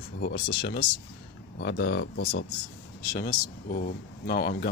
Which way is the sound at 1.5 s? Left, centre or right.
Left.